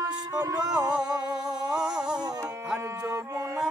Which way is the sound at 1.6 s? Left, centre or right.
Centre.